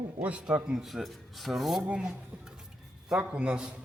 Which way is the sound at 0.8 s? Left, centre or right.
Centre.